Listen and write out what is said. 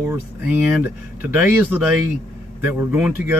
And today is the day that we're going to go.